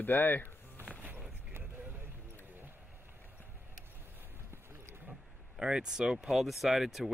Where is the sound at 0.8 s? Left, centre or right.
Right.